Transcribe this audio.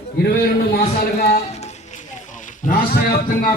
22 మాసాలుగా రాష్ట్ర వ్యాప్తంగా.